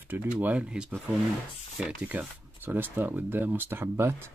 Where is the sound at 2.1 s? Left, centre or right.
Right.